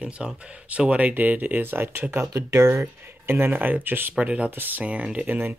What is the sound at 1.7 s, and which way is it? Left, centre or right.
Speech, right.